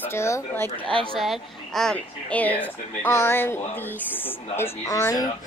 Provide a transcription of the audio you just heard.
Still, like I said, is on.